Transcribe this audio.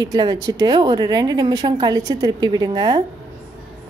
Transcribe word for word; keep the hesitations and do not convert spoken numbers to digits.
ஹீட்டில் வச்சுட்டு ஒரு ரெண்டு நிமிஷம் கழித்து திருப்பி விடுங்க.